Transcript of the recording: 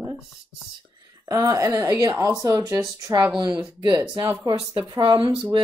And then again, also just traveling with goods. Now, of course, the problems